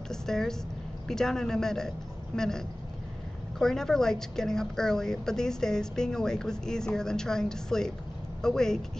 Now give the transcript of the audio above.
The stairs. Be down in a minute. Corey never liked getting up early, but these days being awake was easier than trying to sleep. Awake,